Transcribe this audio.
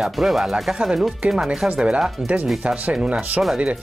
Prueba. La caja de luz que manejas deberá deslizarse en una sola dirección.